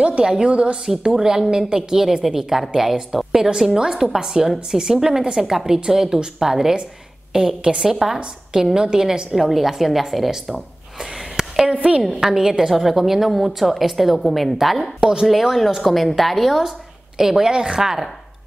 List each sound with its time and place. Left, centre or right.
0.2 s a woman's voice: right
0.8 s a woman's voice: centre
9.3 s a woman's voice: centre
11.0 s sniff: centre
11.6 s a woman's voice: right
12.0 s a woman's voice: centre
12.3 s a woman's voice: centre